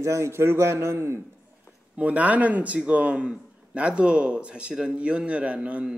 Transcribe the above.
현장의 결과는 뭐 나는 지금 나도 사실은 이혼녀라는.